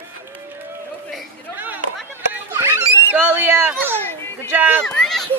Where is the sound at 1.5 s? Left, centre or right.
Right.